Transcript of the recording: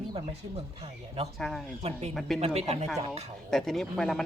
นี่มันไม่ใช่เมืองไทยอะเนาะ ใช่ มันเป็น มันเป็น มันเป็น เมืองของ อาณาจักรเขา แต่ทีนี้เวลามัน